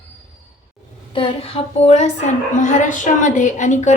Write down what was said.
तर हा पोळा सण महाराष्ट्रामध्ये आणि.